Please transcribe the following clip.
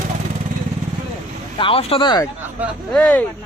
আওয়াজটা দেখ। এই।